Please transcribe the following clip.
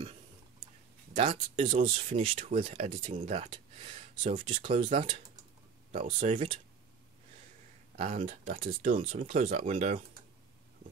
That is us finished with editing that. So if we just close that, that will save it, and that is done. So we can close that window.